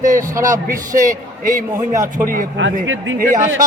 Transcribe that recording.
সারা বিশ্বে এই মহিমা ছড়িয়ে পড়বে, এই আশা।